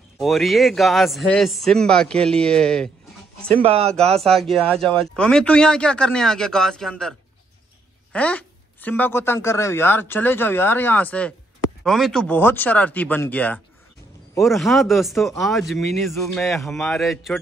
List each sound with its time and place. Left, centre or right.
0.2 s speech: centre
3.5 s speech: right
4.2 s a woman's voice: centre